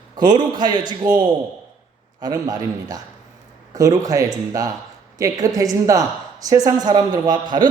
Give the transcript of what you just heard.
거룩하여지고 라는 말입니다. 거룩하여진다, 깨끗해진다, 세상 사람들과 다르다.